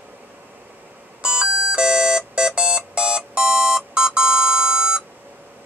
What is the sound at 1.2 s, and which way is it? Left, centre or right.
Alarm clock, centre.